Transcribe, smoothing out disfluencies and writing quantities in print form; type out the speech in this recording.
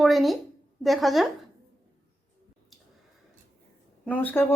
করে নিই, দেখা যাক। নমস্কার।